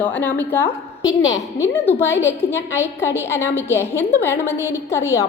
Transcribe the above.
അനാമിക. പിന്നെ നിന്നെ ദുബായിലേക്ക് ഞാൻ അയക്കാടി അനാമിക, എന്ത് വേണമെന്ന് എനിക്കറിയാം.